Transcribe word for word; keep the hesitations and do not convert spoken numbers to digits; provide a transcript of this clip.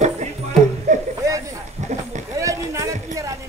ఏ, నీ నాగలక్ష్మి రా.